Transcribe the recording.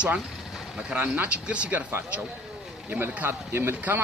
መከራና ችግር ሲገርፋቸው የመልካም።